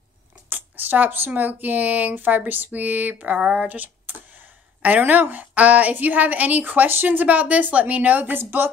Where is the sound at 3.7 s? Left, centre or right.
Right.